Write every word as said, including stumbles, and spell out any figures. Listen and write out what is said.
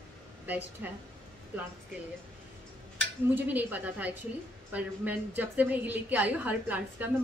Best है plants के लिए। मुझे भी नहीं पता था एक्चुअली, पर मैं जब से मैं ये लेके आई हूँ हर प्लांट्स का मैं।